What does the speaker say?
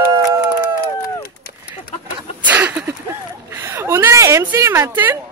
오늘의 MC를 맡은